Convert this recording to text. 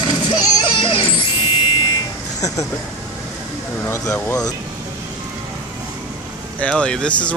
I don't know what that was. Ellie, this is